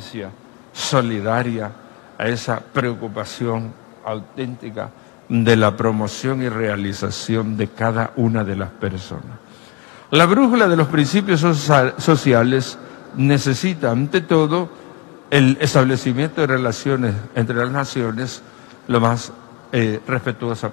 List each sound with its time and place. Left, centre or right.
0.2 s a man's voice: centre